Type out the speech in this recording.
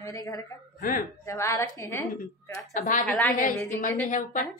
मेरे घर का। हाँ। जब आ रखे हैं तो अच्छा भाभी है, इसकी मम्मी है ऊपर।